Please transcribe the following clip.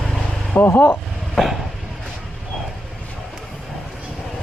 Oho.